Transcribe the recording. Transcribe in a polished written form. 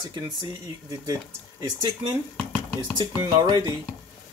You can see it's thickening. It's thickening already.